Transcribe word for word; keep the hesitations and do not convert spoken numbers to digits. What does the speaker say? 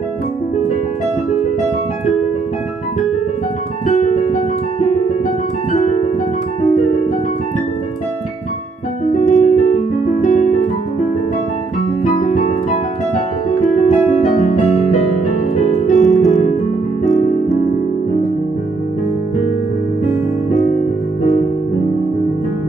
(no speech)